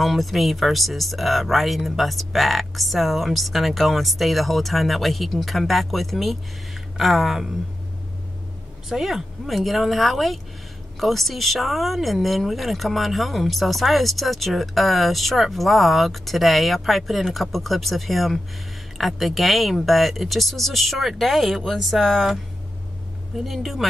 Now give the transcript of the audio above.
Home with me versus riding the bus back. So I'm just gonna go and stay the whole time. That way he can come back with me. So yeah, I'm gonna get on the highway, go see Sean, and then we're gonna come on home. So sorry it's such a short vlog today. I'll probably put in a couple clips of him at the game, but it just was a short day. It was, we didn't do much.